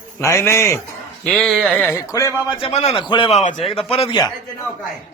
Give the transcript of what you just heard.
नाही नाही, हे खोळे बाबाच्या म्हणा ना, खोळे बाबाच्या एकदा परत घ्या. त्याचे नाव काय?